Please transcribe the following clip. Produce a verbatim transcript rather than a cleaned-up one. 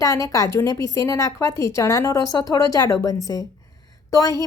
અને કાજુને પીસીને નાખવાથી ચણાનો રસો થોડો જાડો બનશે. તો અહીં